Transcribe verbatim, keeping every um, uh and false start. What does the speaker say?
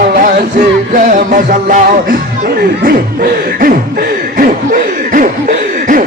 মাশাআল্লাহ।